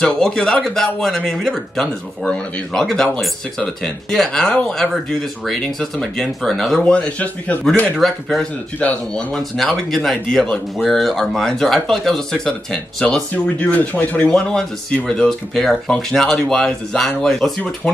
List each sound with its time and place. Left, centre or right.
0.0 s speech: centre
6.8 s speech: centre
8.0 s speech: centre
8.4 s speech: centre